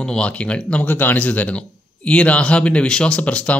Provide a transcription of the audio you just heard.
വാക്യങ്ങൾ നമുക്ക് കാണിച്ചു തരുന്നു. ഈ റാഹാബിന്റെ വിശ്വാസ പ്രസ്താവന.